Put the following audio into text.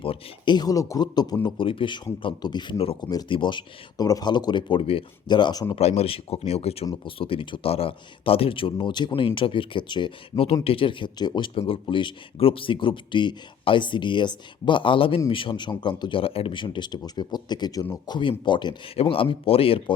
এই হলো গুরুত্বপূর্ণ পরিবেশ সংক্রান্ত বিভিন্ন রকমের দিবস। তোমরা ভালো করে পড়বে। যারা আসন্ন প্রাইমারি শিক্ষক নিয়োগের জন্য প্রস্তুতি নিচ্ছ তাদের জন্য যে কোনো ইন্টারভিউর ক্ষেত্রে, নতুন টেটের ক্ষেত্রে, West Bengal police, group C, group D, ICDS বা আলামিন মিশন সংক্রান্ত যারা অ্যাডমিশন টেস্টে বসবে প্রত্যেকের জন্য খুবই ইম্পর্টেন্ট। এবং আমি পরে এরপর।